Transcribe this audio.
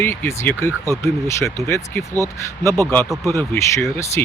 Із яких один лише турецький флот набагато перевищує російський.